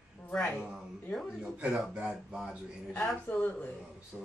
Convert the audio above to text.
Right. Put out bad vibes or energy. Absolutely. So.